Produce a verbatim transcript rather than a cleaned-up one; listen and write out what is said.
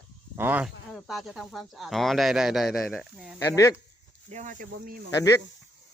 อ๋อ เออปลาจะทำความสะอาด อ๋อได้ได้ได้ได้ได้ แม่น แอดบิ๊ก เดี๋ยวเขาจะบ่มีหมอง แอดบิ๊ก